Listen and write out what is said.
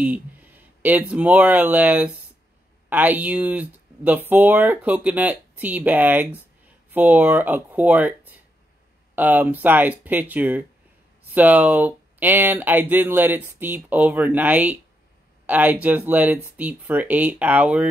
It's more or less, I used the 4 coconut tea bags for a quart size pitcher. So, and I didn't let it steep overnight. I just let it steep for 8 hours.